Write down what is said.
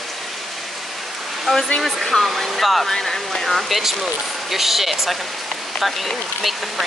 Oh, his name is Colin. Never mind, I'm way off. Bitch, move your shit so I can fucking make the frame.